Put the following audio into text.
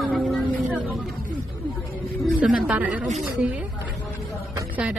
Sementara erupsi, saya.